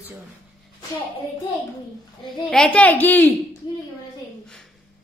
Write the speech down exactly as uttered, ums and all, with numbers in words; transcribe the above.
Cioè, Retegui. Retegui. Retegui! Io lo chiamo Retegui.